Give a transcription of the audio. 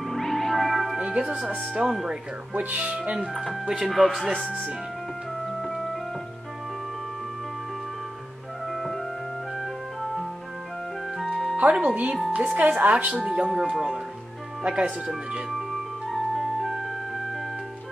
And he gives us a Stonebreaker, which invokes this scene. Hard to believe, this guy's actually the younger brother. That guy's just a midget.